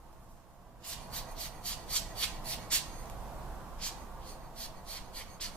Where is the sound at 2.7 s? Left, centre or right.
Centre.